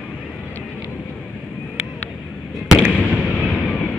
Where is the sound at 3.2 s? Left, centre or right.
Centre.